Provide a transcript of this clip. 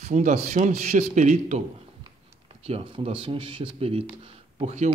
Fundación Chespirito. Aqui, ó, Fundación Chespirito. Porque o